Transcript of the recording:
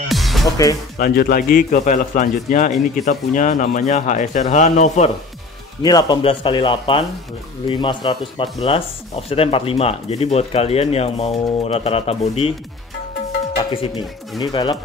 Oke, lanjut lagi ke velg selanjutnya. Ini kita punya namanya HSR Hanover. Ini 18x8, 5114, offsetnya 45. Jadi buat kalian yang mau rata-rata body, pakai sini. Ini velg.